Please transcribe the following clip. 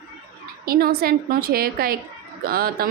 ઇનોસેન્ટનું છે કંઈક. તમે.